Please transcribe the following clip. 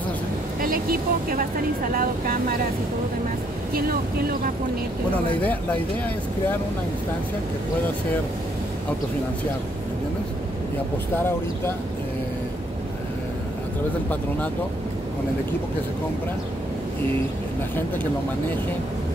El equipo que va a estar instalado, cámaras y todo lo demás, ¿quién lo va a poner? Bueno, la idea es crear una instancia que pueda ser autofinanciable, ¿me entiendes? Y apostar ahorita a través del patronato, con el equipo que se compra y la gente que lo maneje.